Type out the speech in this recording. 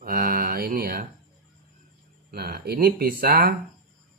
Nah, ini ya. Nah, ini bisa.